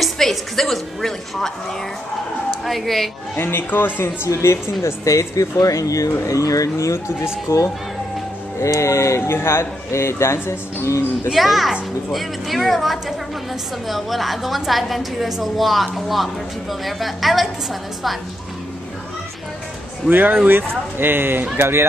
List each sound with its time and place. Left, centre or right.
0.0 s a woman's voice: centre
3.3 s speech: left
4.0 s speech: left
7.4 s speech: left
9.2 s speech: left
11.3 s a woman's voice: centre
20.1 s speech: right